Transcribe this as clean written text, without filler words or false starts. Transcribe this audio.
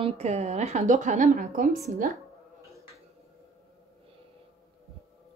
Donc رايحة ندوقها أنا معاكم، بسم الله.